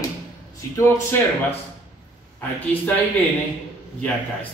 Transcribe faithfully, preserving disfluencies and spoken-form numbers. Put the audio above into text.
Si tú observas, aquí está Irene y acá está.